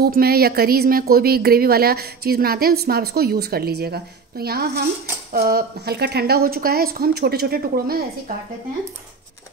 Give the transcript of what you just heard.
Soup में या curries में कोई भी ग्रेवी वाला चीज़ बनाते हैं उसमें आप इसको यूज़ कर लीजिएगा। तो यहाँ हम हल्का ठंडा हो चुका है, इसको हम छोटे छोटे टुकड़ों में ऐसे ही काट लेते हैं।